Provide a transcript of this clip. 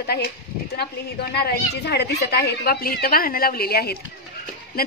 आहे. तिथून आपली ही दोन नारळांची झाडं दिसत आहेत व आपली इथं वाहनं लावलेली आहेत.